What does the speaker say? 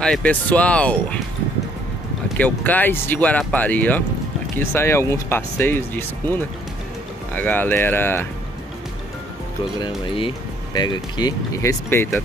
Aí, pessoal, aqui é o Cais de Guarapari, ó. Aqui saem alguns passeios de escuna. A galera, o programa aí, pega aqui e respeita.